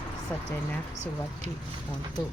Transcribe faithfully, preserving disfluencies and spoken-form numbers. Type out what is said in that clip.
สัจเจนะสุวัตถิโหนตุ.